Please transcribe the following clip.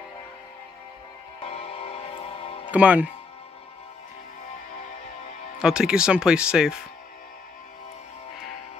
Come on. I'll take you someplace safe.